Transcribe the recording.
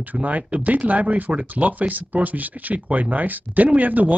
1.29, update library for the clock face support, which is actually quite nice. Then we have the